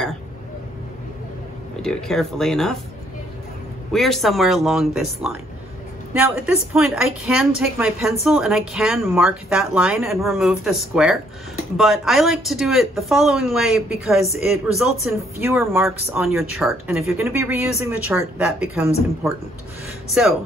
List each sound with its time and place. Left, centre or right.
1.8 s a woman's voice: centre
3.9 s a woman's voice: centre
20.2 s a woman's voice: centre